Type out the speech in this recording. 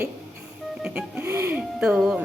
তো।